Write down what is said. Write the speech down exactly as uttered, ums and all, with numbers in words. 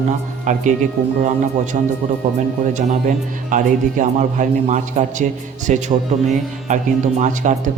আর কে কে কুমড়ো রান্না পছন্দ করে কমেন্ট করে জানাবেন। আর এইদিকে আমার ভাগ্নে মাছ কাটছে, সে ছোট্ট মেয়ে আর কিন্তু মাছ কাটতে।